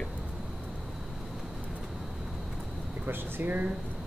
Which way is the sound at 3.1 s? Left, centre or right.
Right.